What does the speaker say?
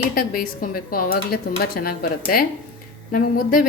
ನೀಟಾಗಿ ಬೇಯಿಸ್ಕೊಬೇಕು, ಆವಾಗಲೇ ತುಂಬ ಚೆನ್ನಾಗಿ ಬರುತ್ತೆ. ನಮಗೆ ಮುದ್ದೆ.